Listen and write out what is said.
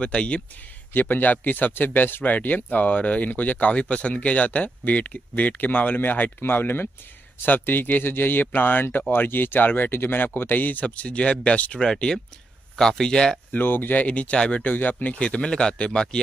बताइए, ये पंजाब की सबसे बेस्ट वैरायटी है और इनको जो काफ़ी पसंद किया जाता है वेट के मामले में, हाइट के मामले में, सब तरीके से जो है ये प्लांट और ये चार वैरायटी जो मैंने आपको बताई सबसे जो है बेस्ट वैरायटी है। काफ़ी जो है लोग जो है इन्हीं चार वैरायटी जो अपने खेतों में लगाते हैं। बाकी।